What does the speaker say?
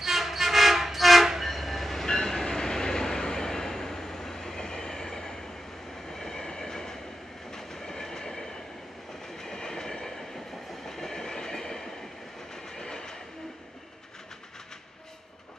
(no speech)